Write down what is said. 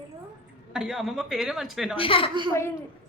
అయ్యో, అమ్మమ్మ పేరే మర్చిపోయినా. పోయింది.